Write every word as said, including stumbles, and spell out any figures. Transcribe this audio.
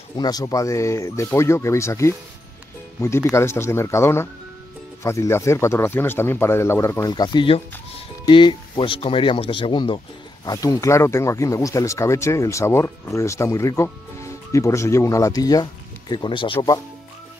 Una sopa de, de pollo que veis aquí, muy típica de estas de Mercadona, fácil de hacer, cuatro raciones también para elaborar con el cacillo. Y pues comeríamos de segundo atún claro, tengo aquí, me gusta el escabeche, el sabor está muy rico y por eso llevo una latilla que con esa sopa.